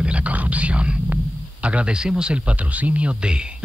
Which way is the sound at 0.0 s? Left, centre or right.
Right.